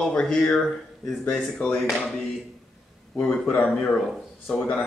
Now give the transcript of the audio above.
Over here is basically going to be where we put our mural. So we're going to